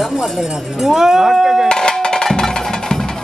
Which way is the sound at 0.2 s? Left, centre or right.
Right.